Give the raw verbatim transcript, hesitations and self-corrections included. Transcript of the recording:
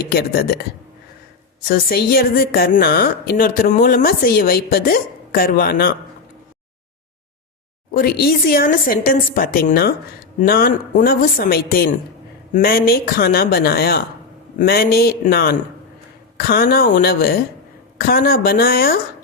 வைக்கிறது அது. ஸோ செய்யறது கர்னா, இன்னொருத்தர் மூலமாக செய்ய வைப்பது கர்வானா. ஒரு ஈஸியான சென்டென்ஸ் பார்த்தீங்கன்னா, நான் உணவு சமைத்தேன். मैंने खाना बनाया. मैंने நான், खाना உணவு, खाना बनाया.